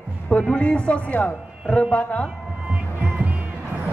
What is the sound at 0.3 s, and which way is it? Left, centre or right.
A man's voice, centre.